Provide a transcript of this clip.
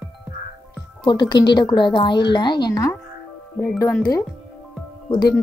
போட்டு கிண்டிடக்கூடாது ஆயிலில், ஏன்னா ப்ரெட் வந்து உதிர்ந்து.